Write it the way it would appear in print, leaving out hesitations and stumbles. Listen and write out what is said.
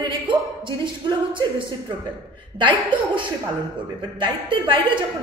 রেখো, জিনিসগুলো হচ্ছে রেসিপ্রোকাল। দায়িত্ব অবশ্যই পালন করবে, বাট দায়িত্বের বাইরে যখন